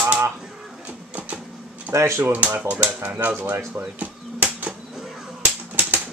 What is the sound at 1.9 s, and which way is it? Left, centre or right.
Speech, right.